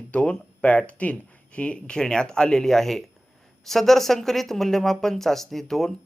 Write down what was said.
2 पॅट 3 ही घेण्यात आलेली आहे. सदर संकलित मूल्यमापन चाचणी 2.